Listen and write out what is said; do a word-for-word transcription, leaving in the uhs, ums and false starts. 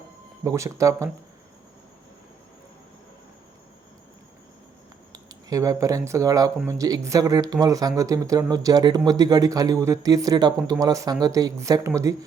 बघू शकता आपण. हे व्यापाऱ्यांचं गाडा आपण म्हणजे एक्झॅक्ट रेट तुम्हाला सांगत आहे मित्रांनो. ज्या रेटमध्ये गाडी खाली होते तेच रेट आपण तुम्हाला सांगत आहे एक्झॅक्टमध्ये.